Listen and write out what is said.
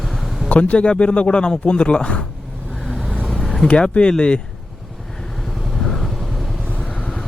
கொஞ்சம் கேப் இருந்தால் கூட நம்ம பூந்துடலாம். கேப்பே இல்லையே.